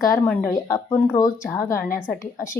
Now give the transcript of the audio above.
नमस्कार मंडळी, आपण रोज चहा गाळण्यासाठी अशी.